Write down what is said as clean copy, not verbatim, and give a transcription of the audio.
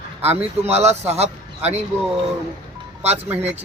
आम्ही तुम्हाला 6 आणि 5 महिन्याची.